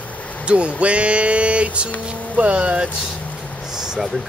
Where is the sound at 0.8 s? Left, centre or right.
Right.